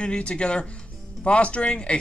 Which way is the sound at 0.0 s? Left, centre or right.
Centre.